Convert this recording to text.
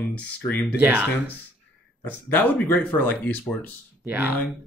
Streamed instance. That would be great for like esports viewing.